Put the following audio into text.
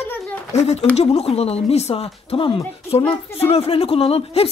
Evet, önce bunu kullanalım Nisa. Tamam mı? Sonra su nerflerini kullanalım. Hepsi.